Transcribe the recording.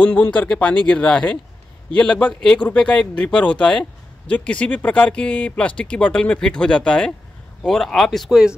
बूंद बूंद करके पानी गिर रहा है। ये लगभग 1 रुपये का एक ड्रिपर होता है जो किसी भी प्रकार की प्लास्टिक की बॉटल में फिट हो जाता है और आप इसको